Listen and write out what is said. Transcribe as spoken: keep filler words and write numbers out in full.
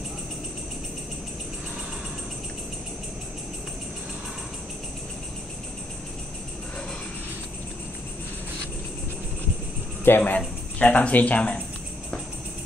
Cemen. Setan si cemen.